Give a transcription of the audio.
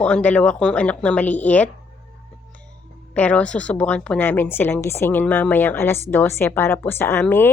Po ang dalawa kong anak na maliit. Pero susubukan po namin silang gisingin mamayang alas 12 para po sa amin.